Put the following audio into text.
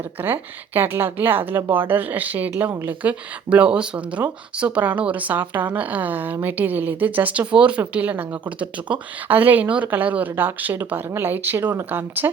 இருக்கிற கேட்லாகில் அதில் பார்டர் ஷேடில் உங்களுக்கு ப்ளவுஸ் வந்துடும். சூப்பரான ஒரு சாஃப்டான மெட்டீரியல் இது. ஜஸ்ட்டு 450ல் நாங்கள் கொடுத்துட்ருக்கோம். அதில் இன்னொரு கலர் ஒரு டார்க் ஷேடு பாருங்கள். லைட் ஷேடு ஒன்று காமிச்சேன்.